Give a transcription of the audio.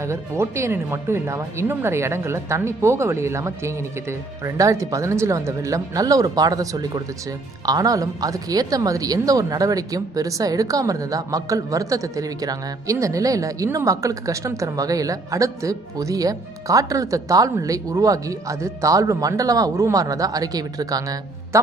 நகர், ஓட்டேரி மட்டும் இல்லாமல் இன்னும் நிறைய இடங்கள்ல தண்ணி போக வழி இல்லாமல் தேங்கி நிற்கிது. 2015 வந்த வெள்ளம் நல்ல ஒரு பாடத்தை சொல்லி கொடுத்துச்சு. ஆனாலும் அதுக்கு ஏற்ற மாதிரி எந்த ஒரு நடவடிக்கையும் பெருசாக எடுக்காம இருந்ததா மக்கள் வருத்தத்தை தெரிவிக்கிறாங்க. இந்த நிலையில இன்னும் மக்களுக்கு கஷ்டம் தரும் வகையில அடுத்து புதிய காற்றழுத்த தாழ்வு நிலை உருவாகி அது தாழ்வு மண்டலமா உருமாறினதா அறிக்கை விட்டிருக்காங்க.